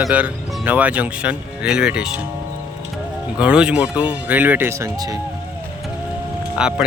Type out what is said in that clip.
નગર નવા junction railway station ઘણું જ મોટું રેલવે સ્ટેશન છે. આપણે.